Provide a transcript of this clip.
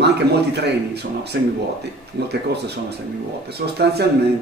Ma anche molti treni sono semivuoti, molte corse sono semivuote. Sostanzialmente.